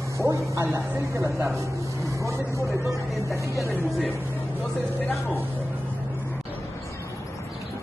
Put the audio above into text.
Hoy a las 6 de la tarde. Informes y boletos en taquilla del museo. ¡Los esperamos!